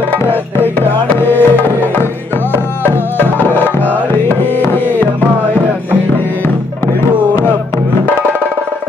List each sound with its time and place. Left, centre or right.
0.1 s music: left